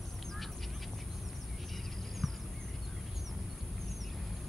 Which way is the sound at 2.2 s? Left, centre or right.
Centre.